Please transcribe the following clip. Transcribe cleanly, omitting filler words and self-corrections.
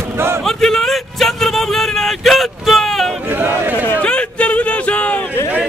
వర్ధిల్లాలి చంద్రబాబు గారి నాయకత్వం. జై తెలుగుదేశం.